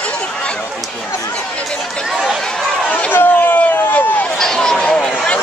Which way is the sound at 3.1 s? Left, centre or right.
Left.